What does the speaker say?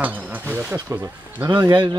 Ja też kozak. No, no, ja.